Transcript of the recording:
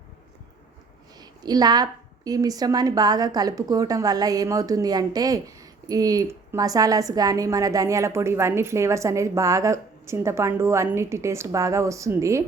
ఇలా ఈ మిశ్రమాన్ని బాగా కలుపుకోవటం వల్ల ఏమవుతుంది అంటే ఈ మసాలాస్ కానీ మన ధనియాల పొడి ఇవన్నీ ఫ్లేవర్స్ అనేది బాగా చింతపండు అన్నిటి టేస్ట్ బాగా వస్తుంది.